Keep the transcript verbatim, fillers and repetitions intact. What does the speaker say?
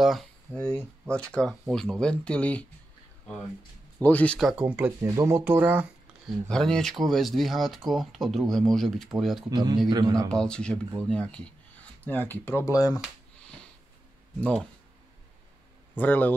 Hej, vačka, možno ventily. Aj. Ložiska kompletne do motora. Mhm. Hrniečkové zdvihátko, to druhé môže byť v poriadku, tam Mhm, nevidno na palci, že by bol nejaký, nejaký problém. No, vrele.